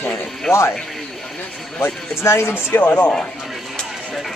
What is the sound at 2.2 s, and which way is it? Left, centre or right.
Speech, left.